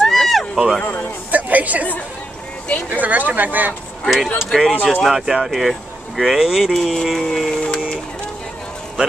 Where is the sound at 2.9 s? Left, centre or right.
Right.